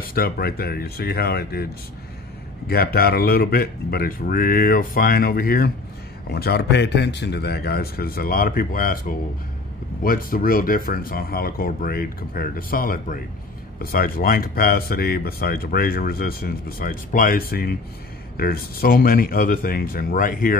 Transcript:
Messed up right there. You see how it's gapped out a little bit, but it's real fine over here. I want y'all to pay attention to that, guys, because a lot of people ask, well, what's the real difference on hollowcore braid compared to solid braid? Besides line capacity, besides abrasion resistance, besides splicing, there's so many other things. And right here,